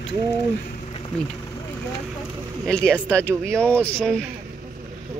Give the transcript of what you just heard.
Tú, mira, el día está lluvioso.